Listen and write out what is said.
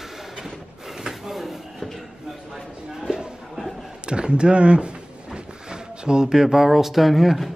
Ducking down. So all the beer barrels down here.